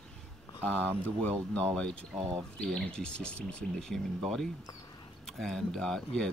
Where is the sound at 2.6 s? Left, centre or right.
Centre.